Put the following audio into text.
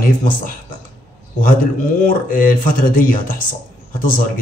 هي في مصلحتك. وهذه الأمور الفترة دي هتحصل، هتظهر.